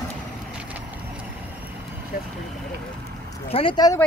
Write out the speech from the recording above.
Turn it the other way.